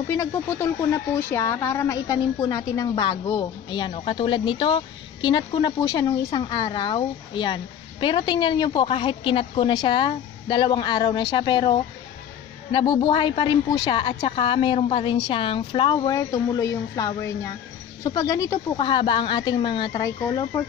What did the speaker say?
Pinagpuputol ko na po siya para maitanim po natin ng bago. Ayan, o, katulad nito, kinat ko na po siya nung isang araw. Ayan. Pero tingnan niyo po, kahit kinat ko na siya, dalawang araw na siya, pero nabubuhay pa rin po siya at saka mayroon pa rin siyang flower, tumuloy yung flower niya. So pag ganito po kahaba ang ating mga tricolor.